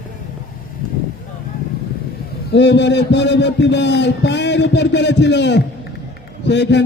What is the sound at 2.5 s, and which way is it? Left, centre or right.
A man's voice, left.